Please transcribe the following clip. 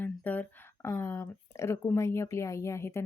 नंतर रखुमाई आपली आई आहे.